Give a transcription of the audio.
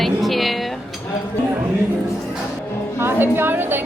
Thank you. Ha, happy hour'a denk.